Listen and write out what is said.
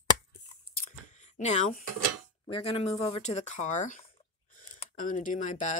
Now, we're going to move over to the car. I'm going to do my best.